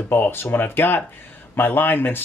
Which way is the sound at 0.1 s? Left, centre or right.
Left.